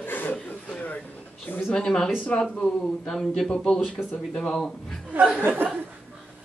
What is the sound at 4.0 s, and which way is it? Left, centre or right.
Speech, left.